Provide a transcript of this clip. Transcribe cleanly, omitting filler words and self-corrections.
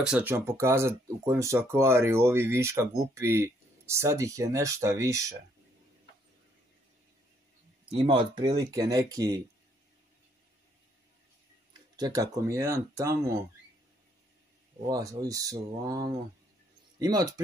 Sad ću vam pokazati u kojem su akvariju ovi viška gupi, sad ih je nešto više. Ima otprilike neki... Čekaj, ako mi jedan tamo... Ovi su vamo. Ima otprilike.